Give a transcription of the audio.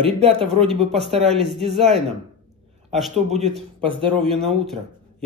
Ребята вроде бы постарались с дизайном, а что будет по здоровью на утро?